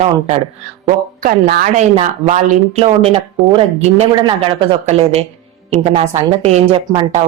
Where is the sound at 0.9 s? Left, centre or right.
Right.